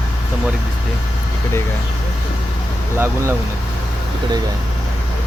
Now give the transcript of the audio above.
समोर एक दिसते, इकडे एक आहे, लागून लागून आहे, इकडे एक आहे.